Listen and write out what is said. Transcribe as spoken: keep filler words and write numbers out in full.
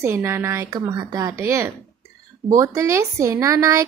සේනානායක මහතාටය. බෝතලේ සේනානායක.